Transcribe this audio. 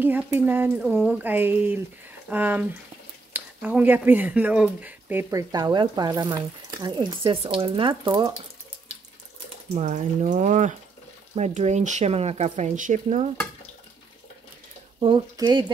Gihapinan og ay akong gihapinan og paper towel para mang ang excess oil nato maano ma-drain siya, mga ka-friendship, no? Okay.